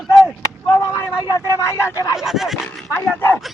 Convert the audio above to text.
ও বাবা রে, ভাই আছে, ভাই আছে, ভাই আছে, ভাই আছে।